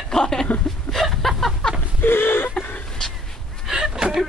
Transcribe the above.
Got it.